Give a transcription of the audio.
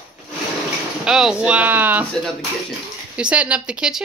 Oh, wow. Setting up the kitchen. You're setting up the kitchen?